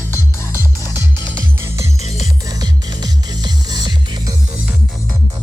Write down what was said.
(no speech)